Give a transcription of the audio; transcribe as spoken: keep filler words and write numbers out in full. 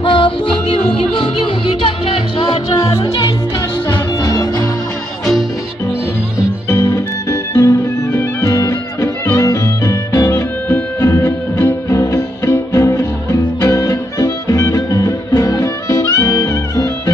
O bugi, ugi, bugi, ugi, cza, cza, cza, czarodziejska szczaca.